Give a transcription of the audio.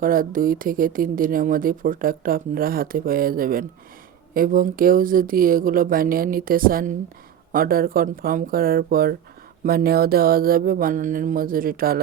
করার 2 থেকে 3 দিনের মধ্যে প্রোডাক্টটা আপনারা হাতে পেয়ে যাবেন। এবং কেউ যদি এগুলো বানিয়ে নিতে চান, অর্ডার কনফার্ম করার পর বানিয়েও দেওয়া যাবে, বানানোর মজুরিটা আলাদা।